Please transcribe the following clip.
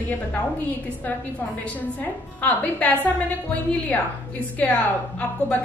ये बताऊं कि ये किस तरह की फाउंडेशंस हैं। हाँ भाई, पैसा मैंने कोई नहीं लिया इसके, आपको बता।